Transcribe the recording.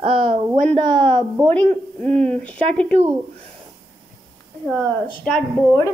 When the boarding started to start board.